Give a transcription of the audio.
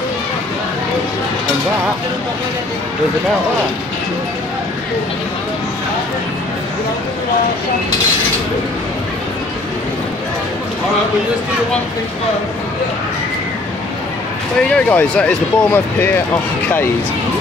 And that is about that. All right, we just do one thing first. There you go, guys, that is the Bournemouth Pier Arcade.